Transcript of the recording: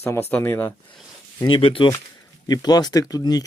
Сама станина. Нібито і пластик тут нічого.